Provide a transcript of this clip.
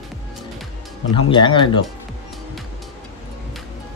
Mình không giãn ra đây được.